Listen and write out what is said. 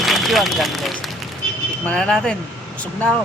Thank you and God bless. Tikman na natin. Busog na ako.